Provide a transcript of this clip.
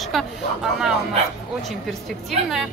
Она у нас очень перспективная.